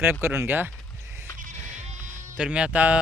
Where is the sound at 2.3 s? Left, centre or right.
Right.